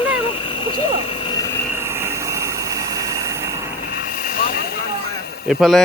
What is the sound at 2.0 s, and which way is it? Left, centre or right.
Water, centre.